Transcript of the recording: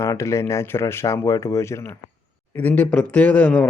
നാട്ടിലെ natural shampoo ആയിട്ട് ഉപയോഗിച്ചിരുന്നത്. ഇതിന്റെ പ്രത്യേകത എന്ന്